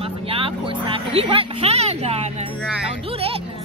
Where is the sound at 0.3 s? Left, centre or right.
Centre.